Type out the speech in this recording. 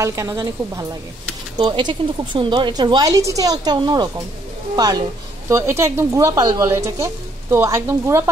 কেন জানি খুব ভালো লাগে। তো এটা কিন্তু খুব সুন্দর, এটা রয়্যালিটিটা একটা অন্যরকম পার্লের। তো এটা একদম গুড়া পার্ল বলে এটাকে। তো একদম গুড়া।